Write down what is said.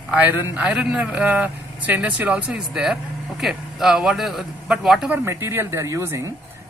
Iron, stainless steel also is there. Okay, but whatever material they are using,